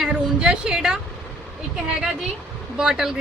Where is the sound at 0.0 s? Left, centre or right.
Centre.